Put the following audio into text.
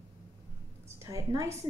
Let's tie it nice and